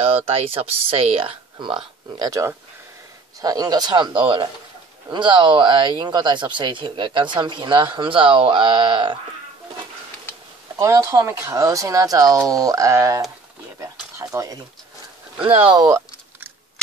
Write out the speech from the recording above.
第14啊，係嘛？唔記得咗，應該差唔多嘅啦。咁就應該第14條嘅更新片啦。咁就講咗 Tomica 嗰度先啦，就嘢咩啊？太多嘢添。咁就。